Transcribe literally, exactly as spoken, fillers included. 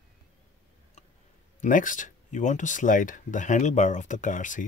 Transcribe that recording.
Next, you want to slide the handlebar of the car seat.